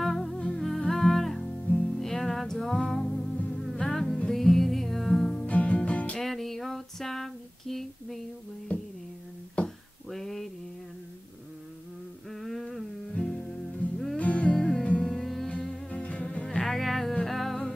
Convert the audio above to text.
My heart out, and I don't mind bleeding. Any old time you keep me waiting, waiting. I got love.